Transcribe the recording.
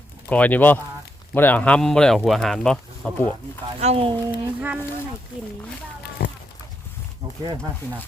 กอยนี่บ่ บ่ได้เอาห้ำบ่ได้เอาหัวอาหารบ่เอาปวก เอาหั่นให้กิน โอเคมาสินะ